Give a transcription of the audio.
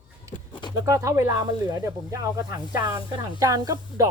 แล้วก็ถ้าเวลามันเหลือเดี๋ยวผมจะเอากระถางจานกระถางจานก็ดอก